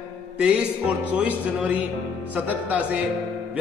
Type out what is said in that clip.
23 और 24 जनवरी सतर्कता से।